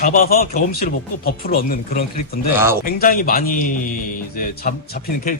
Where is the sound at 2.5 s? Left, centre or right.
Centre.